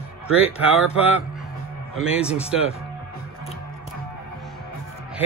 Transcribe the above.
Great power pop. Amazing stuff.